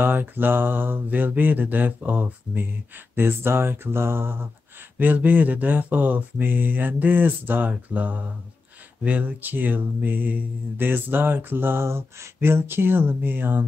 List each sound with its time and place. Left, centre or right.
0.0 s speech: right
4.9 s a sound: right
9.0 s speech: right